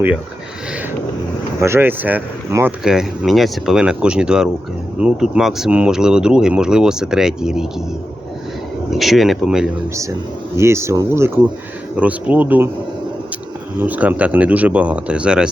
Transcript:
Як? Вважається, матка мінятися повинна кожні 2 роки. Ну, тут максимум, можливо, другий, можливо, це третій рік її. Якщо я не помиляюся. Є в цьому вулику розплоду, ну, скажімо так, не дуже багато. Зараз.